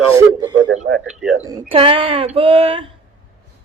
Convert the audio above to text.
ก่ามันก็บ่ได้มาจักเที่ย ค่ะปู่